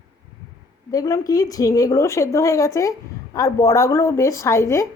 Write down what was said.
দেখলাম কি ঝিঙেগুলোও সেদ্ধ হয়ে গেছে আর বড়াগুলোও বেশ সাইজে।